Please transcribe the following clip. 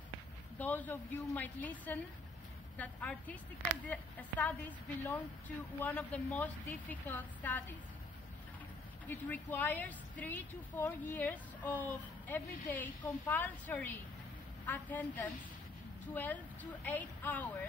Those of you might listen that artistical studies belong to one of the most difficult studies. It requires 3 to 4 years of everyday compulsory attendance, 12 to 8 hours.